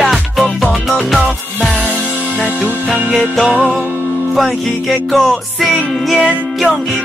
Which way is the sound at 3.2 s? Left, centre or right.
Centre.